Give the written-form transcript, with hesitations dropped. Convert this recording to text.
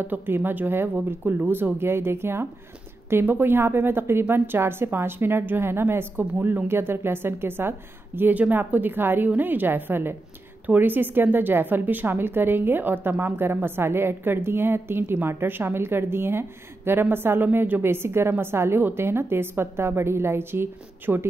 तो कीमा जो है वो बिल्कुल लूज़ हो गया है। देखें आप, कीमे को यहाँ पे मैं तकरीबन 4 से 5 मिनट जो है ना मैं इसको भून लूँगी अदरक लहसुन के साथ। ये जो मैं आपको दिखा रही हूँ ना, ये जायफल है, थोड़ी सी इसके अंदर जायफल भी शामिल करेंगे और तमाम गरम मसाले ऐड कर दिए हैं। 3 टमाटर शामिल कर दिए हैं। गरम मसालों में जो बेसिक गरम मसाले होते हैं ना, तेज़ पत्ता, बड़ी इलायची, छोटी।